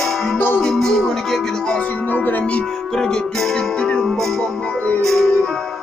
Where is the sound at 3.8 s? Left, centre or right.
Centre.